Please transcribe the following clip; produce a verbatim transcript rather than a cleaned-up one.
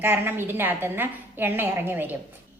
കാരണം ഇതിന്റെ അകത്തുനിന്ന് എണ്ണ ഇറങ്ങി വരും.